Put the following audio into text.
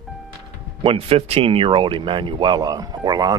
When 15-year-old Emanuela Orlandi